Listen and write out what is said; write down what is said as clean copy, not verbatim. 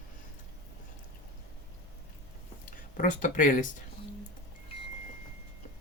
Просто прелесть.